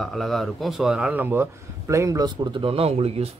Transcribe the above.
அழகாக இருக்கும். ஸோ அதனால் நம்ம பிளைன் ப்ளவுஸ் கொடுத்துட்டோம்னா உங்களுக்கு யூஸ்ஃபுல்.